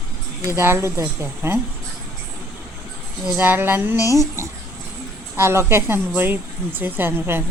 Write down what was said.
ఈ రాళ్ళు దొరికాయి ఫ్రెండ్స్. ఈ రాళ్ళన్నీ ఆ లొకేషన్ పోయి చూశాను ఫ్రెండ్స్.